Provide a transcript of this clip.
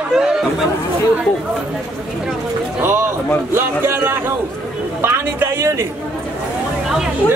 ल त्यहाँ राखौँ, पानी चाहियो नि।